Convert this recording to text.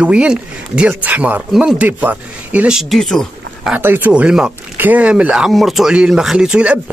اللوين ديال التحمار من ال départ. الا شديتوه عطيتوه الماء كامل، عمرتو عليه الماء، خليتو يلعب.